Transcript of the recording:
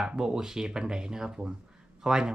บ่โอเคปานใดนะครับผม เพราะว่าหยัง